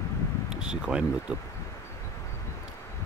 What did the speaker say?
C'est quand même le top.